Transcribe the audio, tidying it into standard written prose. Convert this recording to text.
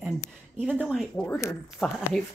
And even though I ordered 5,